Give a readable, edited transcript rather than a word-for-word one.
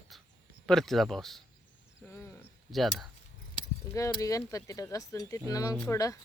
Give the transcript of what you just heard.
परतीचा पाऊस. ज्यादा. गौरी गणपतीलाच असतो आणि तिथनं मग पुढं.